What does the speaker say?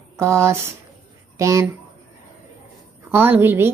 cos, tan, all will be